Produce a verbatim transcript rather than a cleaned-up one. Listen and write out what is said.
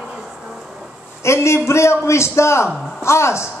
E libre ang wisdom. Ask.